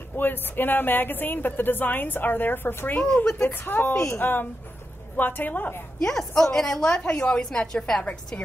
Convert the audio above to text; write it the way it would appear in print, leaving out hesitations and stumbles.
Was in a magazine, but the designs are there for free. Oh, with the It's coffee. called Latte Love. Yes. Oh, and I love how you always match your fabrics to your